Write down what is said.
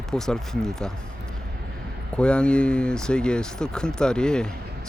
보살핍니다. 고양이 세계에서도 큰 딸이.